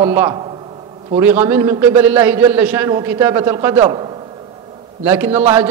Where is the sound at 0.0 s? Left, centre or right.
Centre.